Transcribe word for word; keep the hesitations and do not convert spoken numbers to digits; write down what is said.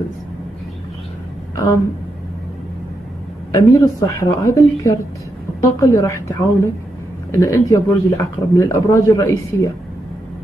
أم أمير الصحراء، هذا الكرت الطاقة اللي راح تعاونك أن أنت يا برج العقرب من الأبراج الرئيسية.